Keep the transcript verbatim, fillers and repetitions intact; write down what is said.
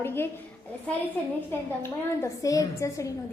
આવડી ગઈ એટલે સારી છે. નેક્સ્ટ ટાઈમ તમે બનાવો ને તો સેજ ચટણીનું.